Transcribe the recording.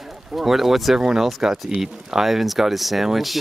What's everyone else got to eat? Ivan's got his sandwich.